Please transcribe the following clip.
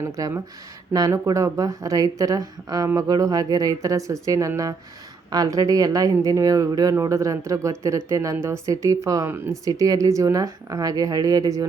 ನನ್ನ ಗ್ರಾಮ. ನಾನು ಕೂಡ ಒಬ್ಬ ರೈತರ ಮಗಳು, ಹಾಗೆ ರೈತರ ಸೊಸೆ. ನನ್ನ ಆಲ್ರೆಡಿ ಎಲ್ಲ ಹಿಂದಿನ ವಿಡಿಯೋ ನೋಡಿದ್ರಂತೂ ಗೊತ್ತಿರುತ್ತೆ ನಂದು ಸಿಟಿಯಲ್ಲಿ ಜೀವನ ಹಾಗೆ ಹಳ್ಳಿಯಲ್ಲಿ ಜೀವನ.